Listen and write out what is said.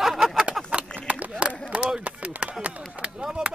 W końcu! Brawo!